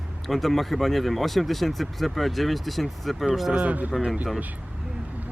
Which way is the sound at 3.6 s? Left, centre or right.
Right.